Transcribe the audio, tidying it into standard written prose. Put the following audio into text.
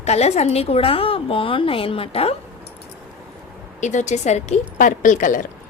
Colours అన్నీ కూడా బాగున్నాయి అన్నమాట. ఇది వచ్చేసరికి పర్పుల్ కలర్.